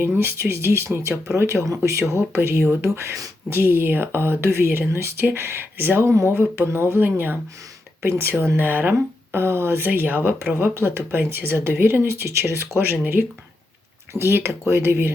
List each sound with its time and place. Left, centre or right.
0.0 s speech: right